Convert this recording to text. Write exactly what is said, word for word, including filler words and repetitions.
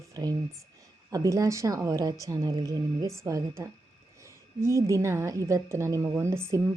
Friends, ಅಭಿಲಾಷ ಅವರ ಚಾನಲ್ಗೆ ನಿಮಗೆ ಸ್ವಾಗತ. ಈ ದಿನ ಇವತ್ತು ನಾನು ನಿಮಗೊಂದು ಸಿಂ.